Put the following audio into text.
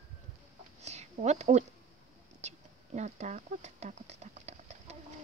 Вот, ой. Вот так вот, так вот, так вот, так вот.